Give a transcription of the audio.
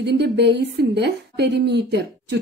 ഇതിന്റെ ബേസിന്റെ പെരിമീറ്റർ.